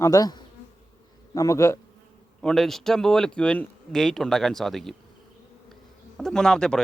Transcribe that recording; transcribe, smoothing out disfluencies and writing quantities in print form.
അത് നമുക്ക് കൊണ്ട് ഇഷ്ടംപോലെ ക്വീൻ ഗേറ്റ് ഉണ്ടാക്കാൻ സാധിക്കും. അത് മൂന്നാമത്തെ.